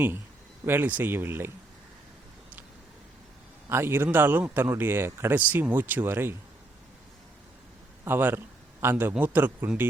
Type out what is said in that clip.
வேலை செய்யவில்லை. இருந்தாலும் தன்னுடைய கடைசி மூச்சு வரை அவர் அந்த மூத்திரக்குண்டி.